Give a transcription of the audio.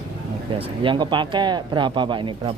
Luar biasa. Yang kepake berapa Pak ini? Berapa?